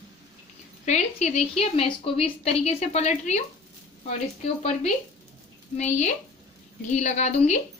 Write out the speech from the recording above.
Friends ये देखिए, अब मैं इसको भी इस तरीके से पलट रही हूँ और इसके ऊपर भी मैं ये घी लगा दूंगी।